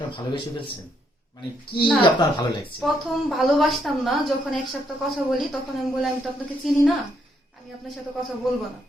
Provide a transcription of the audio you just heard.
ভালোবেসে ফেলছেন? মানে কি না। আপনার ভালো লাগছে? প্রথম ভালোবাসতাম না, যখন এক সপ্তাহ কথা বলি তখন আমি বলি আমি তো আপনাকে চিনি না, আমি আপনার সাথে কথা বলবো না।